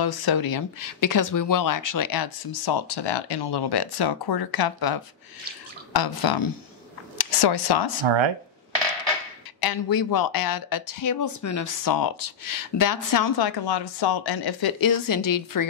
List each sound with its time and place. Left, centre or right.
0.0 s speech: left
8.0 s speech: right
9.6 s speech: left